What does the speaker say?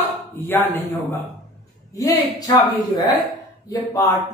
या नहीं होगा। ये इच्छा भी जो है ये पार्ट।